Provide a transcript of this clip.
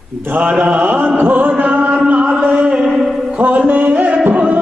धरा खोरा नाले खोले।